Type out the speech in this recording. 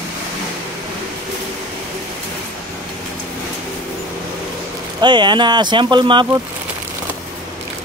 એ આના સેમ્પલમાં આપો.